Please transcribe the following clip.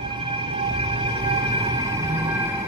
(no speech)